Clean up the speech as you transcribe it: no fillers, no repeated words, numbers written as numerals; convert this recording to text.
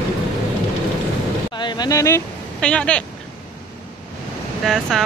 Sampai mana ni? Tengok dek. Dah.